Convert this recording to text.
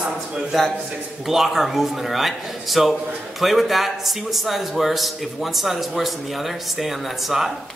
That block our movement, all right? So play with that, see what side is worse. If one side is worse than the other, stay on that side.